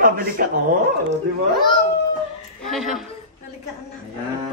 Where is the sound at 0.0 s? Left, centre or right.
Right.